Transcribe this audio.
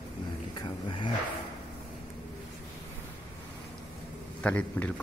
लिखा हुआ है। Talit middle.